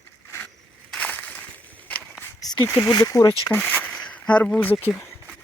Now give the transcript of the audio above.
Скільки буде курочкам гарбузиків.